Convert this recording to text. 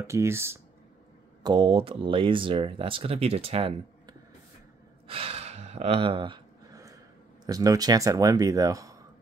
Rookies gold laser. That's going to be to 10. There's no chance at Wemby, though.